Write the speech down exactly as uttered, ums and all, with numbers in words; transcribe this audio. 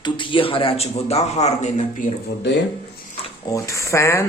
Тут є гаряча вода, гарний напір води. От фен.